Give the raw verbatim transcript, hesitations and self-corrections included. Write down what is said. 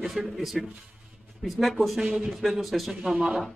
Acid acid. पिछले question में, पिछले जो सेशन था हमारा।